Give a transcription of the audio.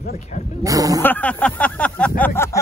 Is that a catfish?